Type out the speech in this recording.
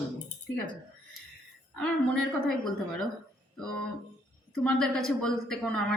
ঠিক আছে, আমার মনের কথাই বলতে পারো। তো তোমাদের কাছে বলতে কোনো আমার।